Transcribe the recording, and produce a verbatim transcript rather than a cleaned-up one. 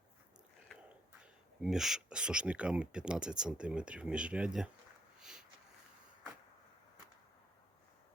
Між сошниками п'ятнадцять сантиметрів міжряддя.